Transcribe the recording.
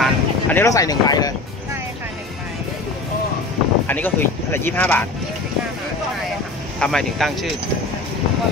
อันนี้เราใส่หนึ่งใบเลย ใช่ค่ะหนึ่งใบ อันนี้ก็คือเท่าไหร่25 บาท 25 บาทใช่ค่ะ ทำไมถึงตั้งชื่อ?